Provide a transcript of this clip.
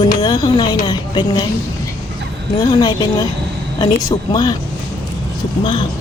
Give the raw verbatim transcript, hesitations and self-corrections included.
เนื้อข้างในหน่อยเป็นไง เนื้อข้างในเป็นไง อันนี้สุกมาก สุกมาก